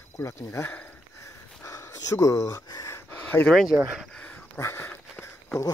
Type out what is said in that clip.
군락지입니다. Sugar hydrangea. Go go.